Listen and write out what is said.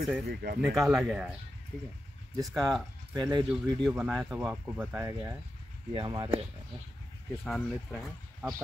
से निकाला गया है, ठीक है, जिसका पहले जो वीडियो बनाया था वो आपको बताया गया है। ये हमारे किसान मित्र हैं। आपका।